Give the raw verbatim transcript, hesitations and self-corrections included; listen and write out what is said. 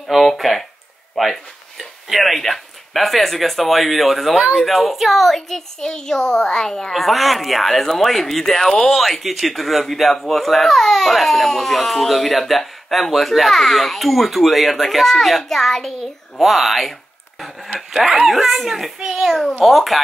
Oké. Okay. Right. Gyere ide! Befejezzük ezt a mai videót. Ez a mai videó... Várjál, ez a mai videó egy kicsit rövidebb volt lehet. Ha lehet, hogy nem volt olyan túl rövidebb, de nem volt lehet, hogy olyan túl-túl érdekes, ugye? Why? Dad, you see? Okay.